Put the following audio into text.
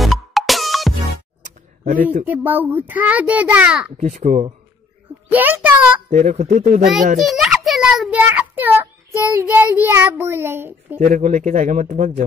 अरे तू तो उठा देगा। किसको? तो तेरे को, तू तो उधर जा रही। चिल्ला चला तो चल जल्दी आ बोले। तेरे को लेके जाएगा, मत भाग जाऊं।